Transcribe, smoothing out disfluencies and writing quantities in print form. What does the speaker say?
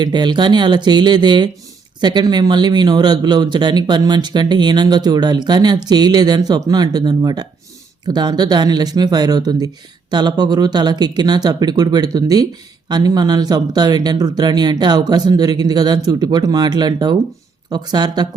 గెంటేయాలి. కానీ అలా చేయలేదే. సెకండ్ మిమ్మల్ని మీ నోరు అదుపులో ఉంచడానికి పని మనిషి కంటే హీనంగా చూడాలి, కానీ అది చేయలేదని స్వప్న అంటుందన్నమాట. దాంతో దాని లక్ష్మి ఫైర్ అవుతుంది. తల పొగరు తలకెక్కినా చప్పిడి కూడా పెడుతుంది అని మనల్ని చంపుతావేంటని రుద్రాణి అంటే, అవకాశం దొరికింది కదా అని చూటిపోటు మాటలు అంటావు, ఒకసారి తక్కువ.